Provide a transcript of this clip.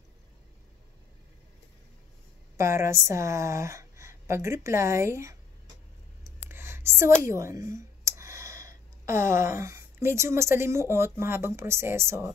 Para sa pag-reply. So, ayun. Medyo masalimuot, mahabang proseso.